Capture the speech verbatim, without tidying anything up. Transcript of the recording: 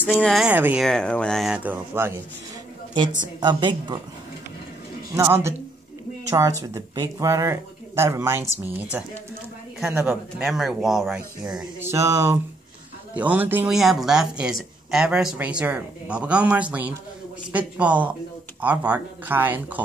Thing that I have here when I have to plug it, it's a big, bro- not on the charts with the Big Brother. That reminds me, it's a kind of a memory wall right here. So the only thing we have left is Everest Racer, Bubblegum Marceline, Spitball, Aardvark, Kai, and Cole.